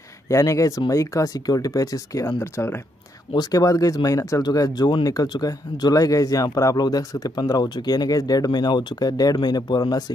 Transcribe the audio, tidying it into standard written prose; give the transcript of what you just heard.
यानी गाइस मई का security patch इसके अंदर चल रहा है। उसके बाद गाइस महीना चल चुका है, जून निकल चुका है, जुलाई गाइस यहाँ पर आप लोग देख सकते हैं 15 हो चुकी है, यानी गाइस 1.5 महीना हो चुका है, 1.5 महीने पुराना।